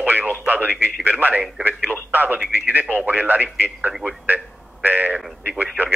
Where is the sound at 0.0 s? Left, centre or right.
Right.